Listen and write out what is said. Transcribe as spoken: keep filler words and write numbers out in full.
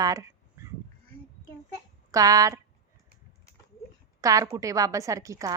Car car car कुठे बाबासारखी car?